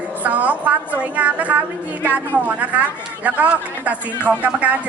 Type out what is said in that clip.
สองความสวยงามนะคะ วิธีการห่อนะคะ แล้วก็การตัดสินของกรรมการ